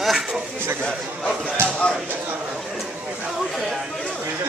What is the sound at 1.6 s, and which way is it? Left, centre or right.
Speech, right.